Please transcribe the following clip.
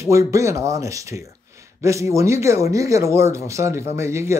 We're being honest here. This, when you get a word from Sunday from me, you get.